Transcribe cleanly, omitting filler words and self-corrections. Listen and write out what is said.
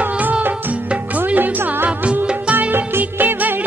खोल बाबू पालकी।